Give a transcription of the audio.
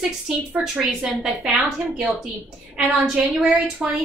16th for treason. They found him guilty, and on January